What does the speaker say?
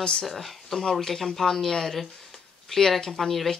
De har olika kampanjer, flera kampanjer i veckan.